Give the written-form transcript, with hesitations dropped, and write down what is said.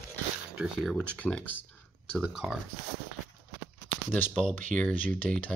connector here, which connects to the car. This bulb here is your daytime.